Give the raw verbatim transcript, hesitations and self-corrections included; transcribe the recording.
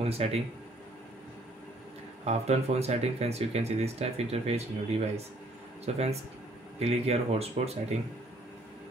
Setting. After phone setting, friends, you can see this type interface in your device. So friends, click here hotspot setting.